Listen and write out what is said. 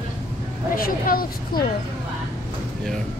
That shoe looks cool. Yeah.